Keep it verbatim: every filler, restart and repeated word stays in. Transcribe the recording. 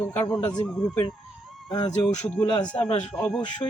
Carbendazim গ্রুপের যে ওষুধগুলো আছে আমরা অবশ্যই।